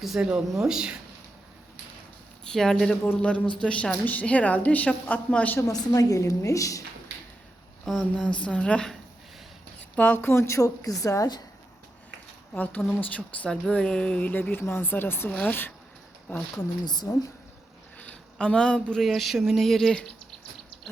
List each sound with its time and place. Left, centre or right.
0.0 s speech: centre
2.4 s speech: centre
3.2 s a woman's voice: centre
5.5 s a woman's voice: left
8.1 s a woman's voice: centre
9.9 s a woman's voice: left
10.2 s a woman's voice: left
12.5 s a woman's voice: left
16.6 s speech: left
18.0 s speech: centre
19.0 s a sound: centre